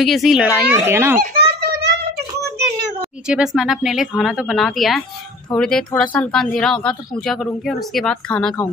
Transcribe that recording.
क्योंकि ऐसी लड़ाई होती है ना। नीचे बस मैंने अपने लिए खाना तो बना दिया है, थोड़ी देर थोड़ा सा हल्का अंधेरा होगा तो पूजा करूँगी और उसके बाद खाना खाऊंगी।